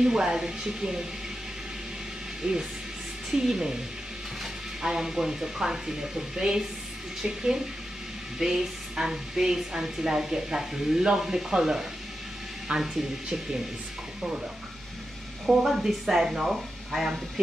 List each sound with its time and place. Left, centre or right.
0.0 s a woman's voice: centre
2.4 s a woman's voice: right
12.6 s speech: right
15.6 s a woman's voice: centre